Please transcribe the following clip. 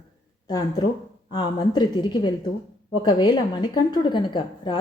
దాంతో ఆ మంత్రి తిరిగి వెళ్తూ, ఒకవేళ మణికంఠుడు గనక